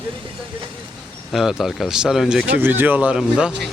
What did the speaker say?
Evet arkadaşlar, önceki videolarımda.